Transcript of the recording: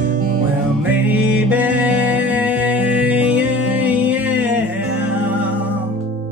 Well, maybe, yeah.